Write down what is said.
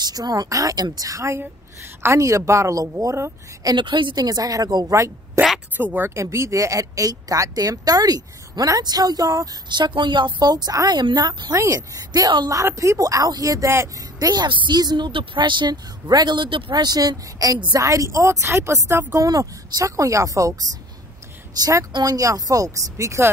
Strong. I am tired. I need a bottle of water. And the crazy thing is I got to go right back to work and be there at 8 goddamn 30. When I tell y'all, check on y'all folks, I am not playing. There are a lot of people out here that they have seasonal depression, regular depression, anxiety, all type of stuff going on. Check on y'all folks. Check on y'all folks, because